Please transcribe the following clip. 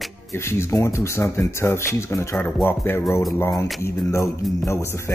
If she's going through something tough, she's going to try to walk that road along, even though you know it's a